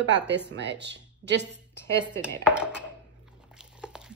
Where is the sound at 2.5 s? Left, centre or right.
Centre.